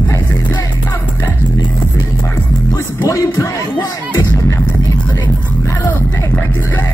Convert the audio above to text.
Pussy boy, you playing. Bitch, I'm not for that. My little fat break his back.